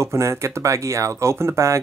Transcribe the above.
Open it, get the baggie out, open the bag.